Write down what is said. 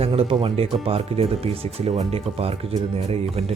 ഞങ്ങളിപ്പോൾ വണ്ടിയൊക്കെ പാർക്ക് ചെയ്ത് P6 വണ്ടിയൊക്കെ പാർക്ക് ചെയ്ത് നേരെ ഇവൻറ്റിന്റെ